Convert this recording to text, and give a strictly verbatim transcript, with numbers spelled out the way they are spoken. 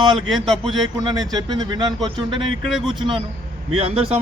వాళ్ళకి ఏం తప్పు చేయకుండా నేను చెప్పింది వినడానికి వచ్చి ఉంటే నేను ఇక్కడే కూర్చున్నాను. మీ అందరి.